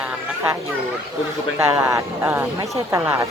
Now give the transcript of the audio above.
ามนะคะ อยู่ ตลาดไม่ใช่ตลาด